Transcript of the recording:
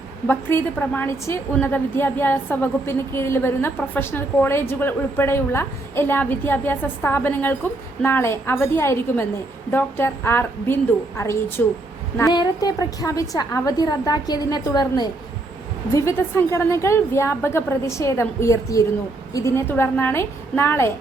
ബക്രീദ് പ്രമാണിച്ച് ഉന്നത വിദ്യാഭ്യാസ വകുപ്പിന് കീഴിൽ വരുന്ന പ്രൊഫഷണൽ കോളേജുകൾ ഉൾപ്പെടെയുള്ള എല്ലാ വിദ്യാഭ്യാസ സ്ഥാപനങ്ങൾക്കും നാളെ അവധിയായിരിക്കുമെന്ന് ഡോക്ടർ ആർ ബിന്ദു അറിയിച്ചു. നേരത്തെ പ്രഖ്യാപിച്ച അവധി റദ്ദാക്കിയതിനെ തുടർന്ന് വിവിധ സംഘടനകൾ വ്യാപക പ്രതിഷേധം ഉയർത്തിയിരുന്നു. ഇതിനെ തുടർന്നാണ് നാളെ